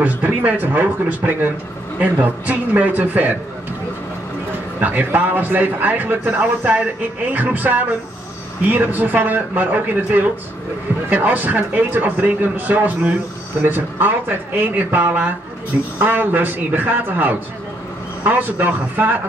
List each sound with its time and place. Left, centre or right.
0.0 s a man's voice: right
4.7 s a man's voice: right